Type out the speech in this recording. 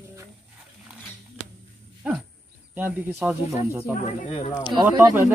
त्यहाँदेखि सजिलो हुन्छ तपाईँहरूलाई। अब तपाईँहरूले।